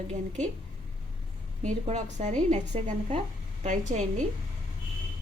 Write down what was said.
ఆరోగ్యానికి. మీరు కూడా ఒకసారి నచ్చితే కనుక ట్రై చేయండి.